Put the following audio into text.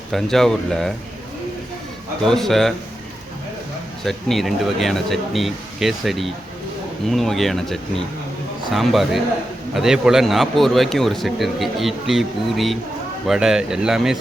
தஞ்சாவூரில் தோசை, சட்னி 2 வகையான சட்னி, கேசரி 3 வகையான சட்னி, சாம்பார். அதே போல் 40 ரூபாய்க்கும் ஒரு செட்டு இருக்குது. இட்லி, பூரி, வடை எல்லாமே.